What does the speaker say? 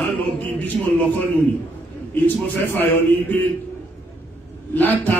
Lọ bí ibi tí mo ń lọ kọ́ nù ní èyí tí mo fẹ́ fàyọ ni pé látà.